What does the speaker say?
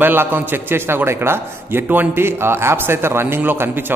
Mobile lock check చేసినా కూడా ఇక్కడ ఎటువంటి యాప్స్ అయితే రన్నింగ్ లో కనిపించవు.